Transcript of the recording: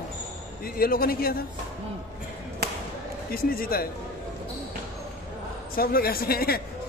ये लोगों ने किया था? किसने जीता है? सब लोग ऐसे हैं।